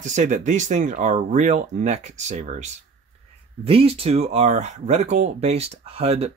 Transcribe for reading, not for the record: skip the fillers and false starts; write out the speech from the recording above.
To say that these things are real neck savers. These two are reticle-based HUD.